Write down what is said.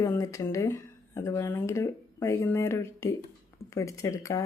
വന്നിട്ടുണ്ട്. അത് വേണമെങ്കിൽ വൈകുന്നേരം ഉരുട്ടി പൊരിച്ചെടുക്കാം.